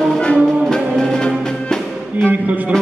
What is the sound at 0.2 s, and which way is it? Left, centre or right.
Music, centre.